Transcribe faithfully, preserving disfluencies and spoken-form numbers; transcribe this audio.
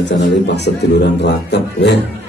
Channel ini paseduluran raket ya.